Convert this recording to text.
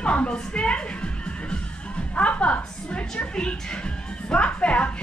Mambo spin. Up, up, switch your feet, rock back.